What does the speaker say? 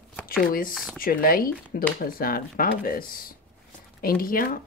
24 July 2022, India.